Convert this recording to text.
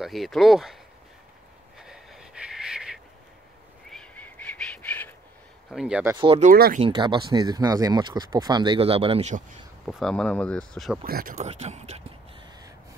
A hét ló. Mindjárt befordulnak, inkább azt nézzük, ne az én mocskos pofám, de igazából nem is a pofám, hanem azért ezt a sapkát akartam mutatni.